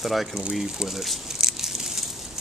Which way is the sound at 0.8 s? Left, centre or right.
Centre.